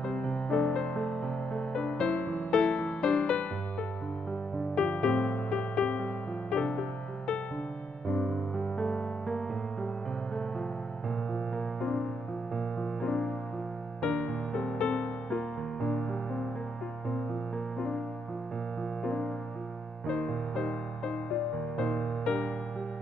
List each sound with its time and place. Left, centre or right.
0.0 s music: left
4.7 s music: left
11.3 s music: centre
17.7 s music: centre
19.0 s music: centre